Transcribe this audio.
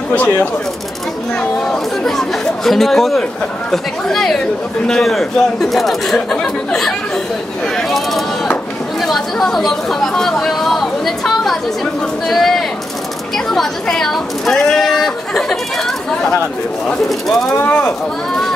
꽃이에요. 할미꽃? 네, 꽃나율. 꽃나율. 오늘 와주셔서 너무 감사하고요. 오늘 처음 와주신 분들 계속 와주세요. 네. 사랑한대요. 와.